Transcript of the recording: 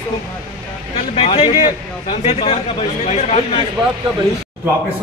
कल बैठेंगे अंबेडकर। इस बात का। तो आपने।